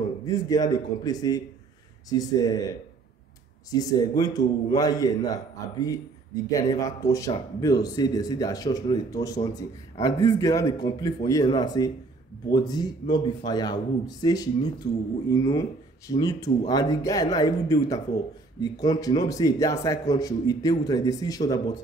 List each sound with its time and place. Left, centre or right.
0.2 s speech: centre
3.7 s speech: centre